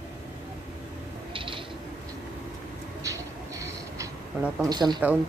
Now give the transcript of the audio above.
Wala pang isang taon.